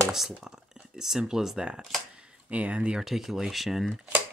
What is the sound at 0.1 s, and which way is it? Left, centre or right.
Speech, centre.